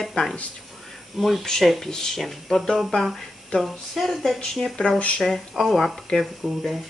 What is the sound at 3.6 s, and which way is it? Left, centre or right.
Speech, centre.